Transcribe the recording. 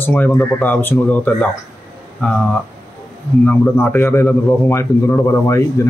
ബന്ധപ്പെട്ട ആവശ്യങ്ങൾക്കകത്തെല്ലാം നമ്മുടെ നാട്ടുകാരുടെ എല്ലാം നിർലോഭമായ പിന്തുണയുടെ ഫലമായി.